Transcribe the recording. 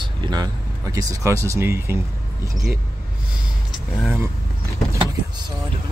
You know, I guess as close as new you can get. Look outside.